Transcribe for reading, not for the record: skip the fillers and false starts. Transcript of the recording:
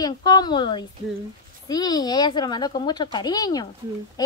Bien cómodo, dice. Sí. Sí, ella se lo mandó con mucho cariño. Sí.